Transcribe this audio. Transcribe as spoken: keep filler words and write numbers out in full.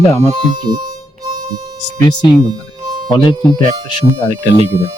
আমার কিন্তু স্পেসিং মানে ফলের কিন্তু একটার সঙ্গে আরেকটা লেগে যাবে।